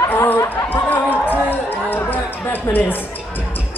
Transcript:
We're going to where Batman is.